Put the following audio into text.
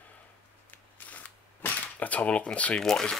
Let's have a look and see what is